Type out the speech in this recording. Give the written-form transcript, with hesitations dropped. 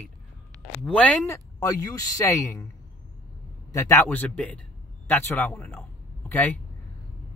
When are you saying that that was a bid? That's what I want to know, okay?